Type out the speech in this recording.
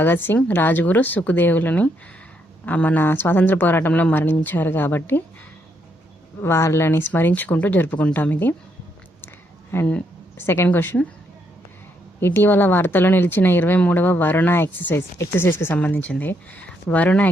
భగత్ సింగ్, రాజ్గురు, సుఖదేవులని మన స్వాతంత్ర పోరాటంలో మరణించారు కాబట్టి వాళ్ళని స్మరించుకుంటూ జరుపుకుంటాం ఇది. And second question, ఇటీవల వార్తల్లో నిలిచిన 23వ వరుణ ఎక్సర్సైజ్కి సంబంధించింది. వరుణ.